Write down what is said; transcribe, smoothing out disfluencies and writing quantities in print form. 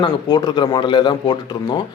நாங்கள் போட்டிருக்கிற மாடலே தான் போட்டுட்டு இருந்தோம்.